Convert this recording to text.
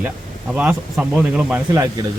അപ്പോൾ ആ സംഭവം നിങ്ങൾ മനസ്സിലാക്കിയെടുക്കുക.